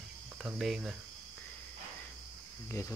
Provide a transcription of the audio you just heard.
Thân đen nè. Giờ.